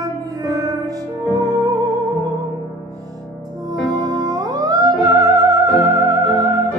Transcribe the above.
Premier jour.